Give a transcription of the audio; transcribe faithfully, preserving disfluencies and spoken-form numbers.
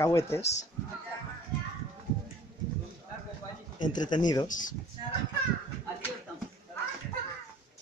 Cacahuetes. Entretenidos.